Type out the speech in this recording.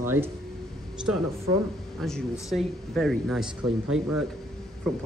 Starting up front, as you will see, very nice clean paintwork. Front.